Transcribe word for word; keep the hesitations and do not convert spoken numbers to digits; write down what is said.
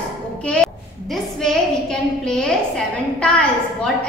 Okay. This way we can play seven tiles. What